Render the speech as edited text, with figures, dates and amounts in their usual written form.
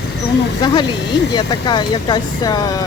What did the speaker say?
Ну, взагалі, Індія така якась.